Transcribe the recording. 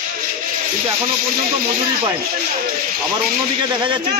কিন্তু এখনও পর্যন্ত মজুরি পায়নি। আবার অন্যদিকে দেখা যাচ্ছে।